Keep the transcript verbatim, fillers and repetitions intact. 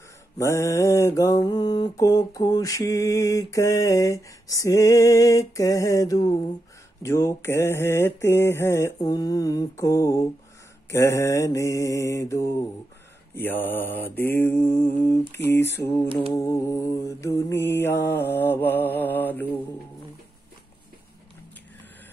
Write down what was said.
मैं गम को खुशी कैसे कह दूं, जो कहते हैं उनको कहने दो, या दिल की सुनो दुनिया वालों।